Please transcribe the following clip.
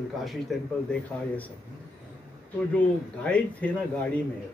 Kashi temple देखा, ये सब। तो जो गाइड थे ना गाड़ी में।